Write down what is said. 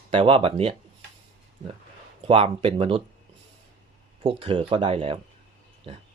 แต่ว่าบัดนี้ ความเป็นมนุษย์ พวกเธอก็ได้แล้ว นะ